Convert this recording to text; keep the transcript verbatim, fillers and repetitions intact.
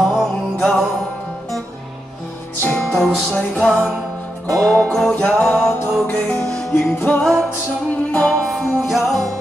究，直到世間個個也妒忌，仍不怎麼富有。